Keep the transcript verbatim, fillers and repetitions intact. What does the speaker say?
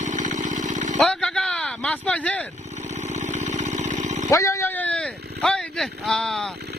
ও কাকা, মাছ পাইছেন? ওই ওই ওই ওই ওই।